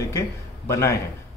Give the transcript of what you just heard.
लेके बनाए हैं।